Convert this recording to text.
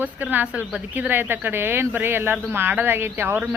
ನಾ ಸ್ವಲ್ಪ ಬದುಕಿದ್ರೆ ಆಯ್ತು. ಆ ಕಡೆ ಏನು ಬರೀ ಎಲ್ಲಾರ್ದು ಮಾಡೋದಾಗೈತಿ ಅವ್ರ.